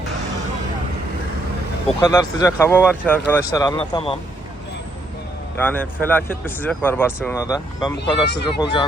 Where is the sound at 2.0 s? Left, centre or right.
Centre.